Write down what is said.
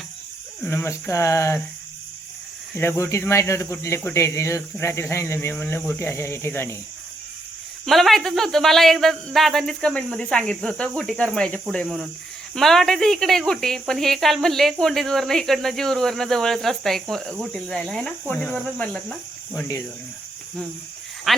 नमस्कार. तिला गोटीच माहीत नव्हतं कुठले कुठे आहे. तिला रात्री सांगितलं मी, म्हणलं गोटी अशा अशा ठिकाणी. मला माहितच नव्हतं. मला एकदा दादांनीच कमेंटमध्ये सांगितलं होतं घोटी करमाळ्याच्या पुढे म्हणून. मला वाटायचं इकडे आहे घोटी, पण हे काल म्हणले कोंडीजवरनं इकडनं जीवरवरनं जवळच रस्ता आहे घोटीला जायला आहे ना. कोंडीजवरनच म्हणलात ना? कोंडीजवरून. आणि.